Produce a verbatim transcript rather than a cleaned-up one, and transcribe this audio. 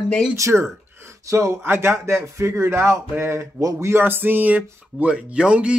Nature. So I got that figured out, man. What we are seeing, what Yoongi